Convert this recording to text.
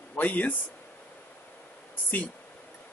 Y is C.